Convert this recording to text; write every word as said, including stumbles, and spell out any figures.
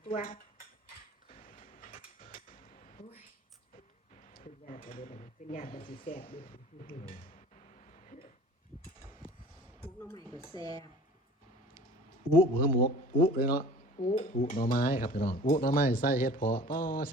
ตัว โอ้ย เป็นยากไปเลยบัดนี้เป็นยากมันสิแซ่บเด้ หมกหน่อไม้ก็แซ่บ อุหมือหมกอุเลยเนาะ อุ อุหน่อไม้ครับพี่น้องอุหน่อไม้ใส่เห็ดเพาะป้อ